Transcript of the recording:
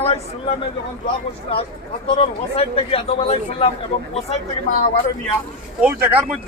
আলাইহিস সালামে যখন দোয়া করছিল, পাথরের ও সাইড থেকে আদম আলাইহিস সালাম এবং ও সাইড থেকে মা হাওয়ারে নিয়া ও জায়গার মধ্যে।